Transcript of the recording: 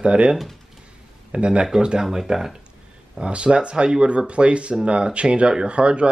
That in, and then that goes down like that. So that's how you would replace and change out your hard drive.